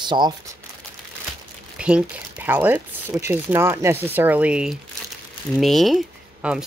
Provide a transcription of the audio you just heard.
Soft pink palettes, which is not necessarily me.